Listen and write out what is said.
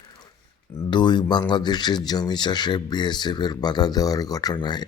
দুই বাংলাদেশের জমি চাষে বিএসএফের বাধা দেওয়ার ঘটনায়।